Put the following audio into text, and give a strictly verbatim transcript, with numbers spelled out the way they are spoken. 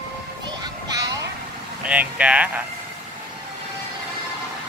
Đi ăn cá. Đi ăn cá hả?